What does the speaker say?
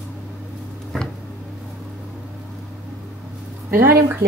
Жарим хлеб.